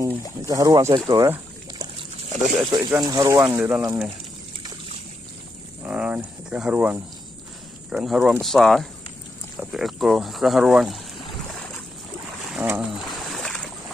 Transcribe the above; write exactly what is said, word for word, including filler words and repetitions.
Ikan haruan seekor ya. Ada seekor ikan haruan di dalam ni. Ha, ni ikan haruan. Ikan haruan besar eh. Satu ekor ikan haruan. Ha.